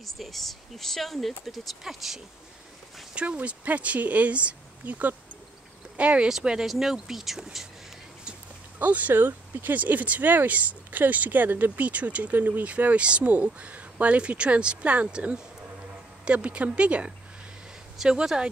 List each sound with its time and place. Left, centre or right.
0.0 s speech: centre
3.3 s speech: right
4.8 s speech: right
5.9 s speech: right; by 7.4 s centre
8.7 s speech: right
16.3 s speech: right
17.9 s speech: centre